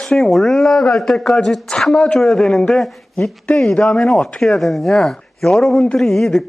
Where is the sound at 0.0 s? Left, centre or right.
Centre.